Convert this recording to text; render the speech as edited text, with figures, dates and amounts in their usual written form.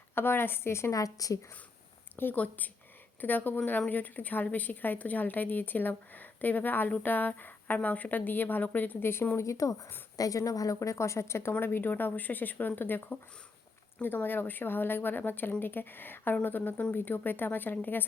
আবার আসছি, এসে নাড়ছি, এই করছি। তো দেখো বন্ধুরা, আমরা যেহেতু একটু ঝাল বেশি খাই তো ঝালটাই দিয়েছিলাম। তো এইভাবে আলুটা আর মাংসটা দিয়ে ভালো করে, যেহেতু দেশি মুরগি তো তাই জন্য ভালো করে কষাচ্ছে। তোমরা ভিডিওটা অবশ্যই শেষ পর্যন্ত দেখো, যে তোমাদের অবশ্যই ভালো লাগবে। আর আমার চ্যানেলটিকে আরও নতুন নতুন ভিডিও পেতে আমার চ্যানেলটিকে।